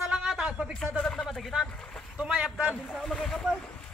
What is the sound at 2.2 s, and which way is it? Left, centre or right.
Speech, centre.